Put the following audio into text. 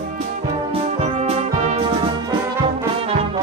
(no speech)